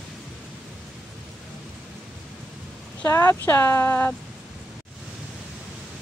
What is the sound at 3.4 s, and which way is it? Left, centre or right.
Speech, left.